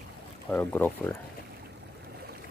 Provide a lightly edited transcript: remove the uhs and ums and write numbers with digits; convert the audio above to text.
Or grouper.